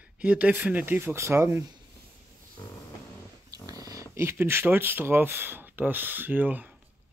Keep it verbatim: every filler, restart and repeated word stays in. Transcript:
Hier definitiv auch sagen, ich bin stolz darauf, dass hier